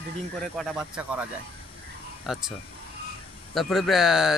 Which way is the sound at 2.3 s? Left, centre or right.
Centre.